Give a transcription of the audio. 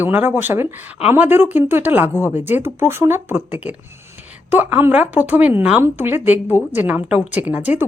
ওনারা বসাবেন, আমাদেরও কিন্তু এটা লাগু হবে, যেহেতু পোষণ অ্যাপ প্রত্যেকের। তো আমরা প্রথমে নাম তুলে দেখব যে নামটা উঠছে কিনা। যেহেতু